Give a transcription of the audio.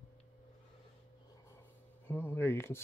Well, there you can